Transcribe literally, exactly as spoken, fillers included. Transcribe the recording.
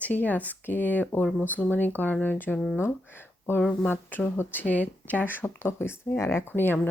আজকে ওর মুসলমানি করানোর জন্য। ওর মাত্র হচ্ছে চার সপ্তাহ হয়েছে, আর এখনই আমরা।